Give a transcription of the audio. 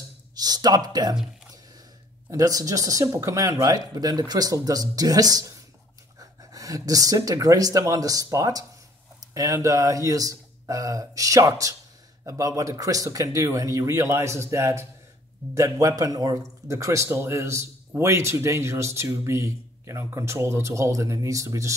"Stop them." And that's just a simple command, right? But then the crystal does this, disintegrates them on the spot. And he is shocked about what the crystal can do. And he realizes that that weapon or the crystal is way too dangerous to be, controlled or to hold, and it needs to be destroyed.